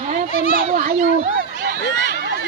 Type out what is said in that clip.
เป็นดอกหวาอยู่